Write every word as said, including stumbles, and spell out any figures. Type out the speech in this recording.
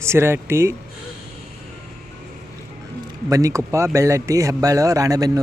Shirahatti, Bannikoppa, Bellatti, Hebbal, Ranebennur.